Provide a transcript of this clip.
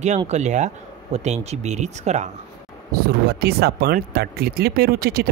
अंक लिहा व त्यांची बेरीज करा. सुरुवातीस आपण ताटलीतले पेरूचे चित्र.